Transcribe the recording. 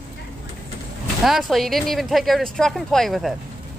Ashley, he didn't even take out his truck and play with it.